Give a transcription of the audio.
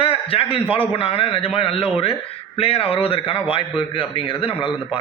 Jacqueline follow பண்ணாங்கன்னா நிஜமாக நல்ல ஒரு பிளேயராக வருவதற்கான வாய்ப்பு இருக்குது அப்படிங்கிறது நம்மளால் வந்து பார்க்க.